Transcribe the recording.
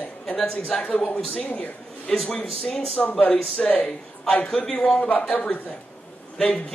And that's exactly what we've seen here, is we've seen somebody say, I could be wrong about everything. They've